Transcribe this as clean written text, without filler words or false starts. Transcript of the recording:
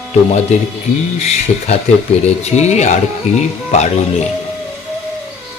তোমাদের কি শেখাতে পেরেছি আর কি পারিনি।